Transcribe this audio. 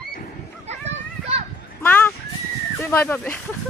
মা, তুমি ভয় পাবে।